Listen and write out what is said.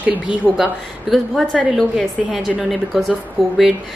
भी होगा, because बहुत सारे लोग ऐसे हैं जिन्होंने because of Covid.